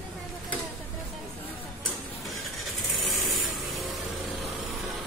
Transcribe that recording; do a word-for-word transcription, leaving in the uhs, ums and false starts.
साहेब, आता पत्रकार.